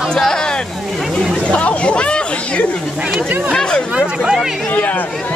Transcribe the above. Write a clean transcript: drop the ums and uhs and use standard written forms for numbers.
Dan! How are you? How you doing? You were ripping up the